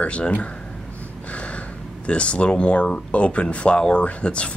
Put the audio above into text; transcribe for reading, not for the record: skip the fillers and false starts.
This little more open flower that's